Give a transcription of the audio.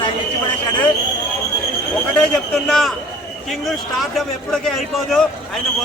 ఆయన ఇచ్చి పడేశాడు. ఒకటే చెప్తున్నా, కింగ్ స్టార్డమ్ ఎప్పటికీ అయిపోదు. ఆయన.